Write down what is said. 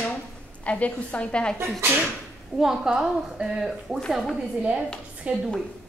Avec ou sans hyperactivité, ou encore au cerveau des élèves qui seraient doués.